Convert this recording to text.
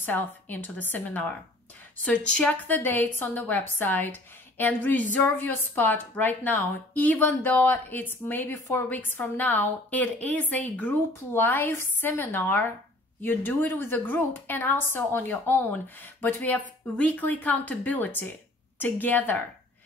Yourself into the seminar. So check the dates on the website and reserve your spot right now. Even though it's maybe 4 weeks from now, it is a group live seminar. You do it with a group and also on your own, but we have weekly accountability together.